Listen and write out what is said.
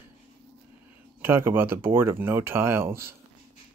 Talk about the board of no tiles.